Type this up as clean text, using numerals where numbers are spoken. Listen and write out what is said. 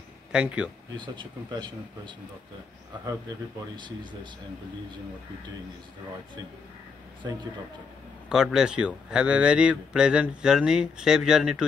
Thank you. You're such a compassionate person, Doctor. I hope everybody sees this and believes in what we're doing is the right thing. Thank you, Doctor. God bless you. Have a very pleasant journey, safe journey to.